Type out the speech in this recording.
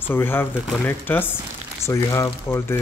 So we have the connectors. So you have all the